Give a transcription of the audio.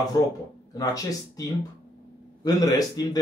Stavropol. În acest timp, în rest, timp de